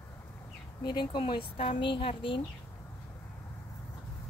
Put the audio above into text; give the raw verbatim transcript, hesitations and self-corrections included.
Miren cómo está mi jardín.